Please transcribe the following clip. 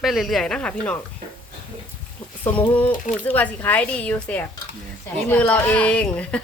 ไปเรื่อยๆนะคะพี่น้อง สมหูรู้สึกว่าสิขายดีอยู่แซ่บ ฝีมือเราเอง